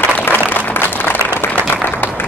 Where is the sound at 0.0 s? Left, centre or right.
Left.